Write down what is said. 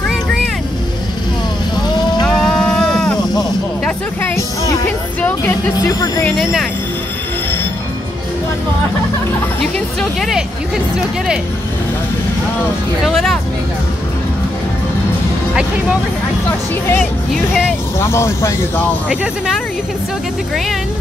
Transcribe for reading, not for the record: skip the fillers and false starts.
Grand, grand. Oh, that's okay. You can still get the super grand in that. One more. You can still get it. You can still get it. Oh, yeah. Fill it up. I came over here. I saw she hit. You hit. But I'm only paying $1. It doesn't matter. You can still get the grand.